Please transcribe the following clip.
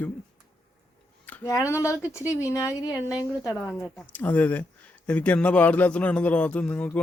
വേണമെന്നുള്ളവർക്ക് ഇച്ചിരി വിനാഗിരി എണ്ണയും കൂടി തടവാം കേട്ടോ. അതെ അതെ, എനിക്ക് എണ്ണ പാടില്ലാത്തതുകൊണ്ട് എണ്ണ തടവാത്തത്. നിങ്ങൾക്ക്.